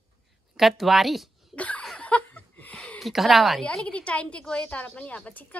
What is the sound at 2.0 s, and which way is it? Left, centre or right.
Chuckle, left.